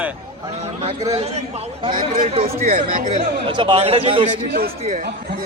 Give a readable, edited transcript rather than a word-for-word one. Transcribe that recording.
मॅकरेल toasty आहे, मॅकरेल. अच्छा, बांगड्याची toasty. Toasty आहे.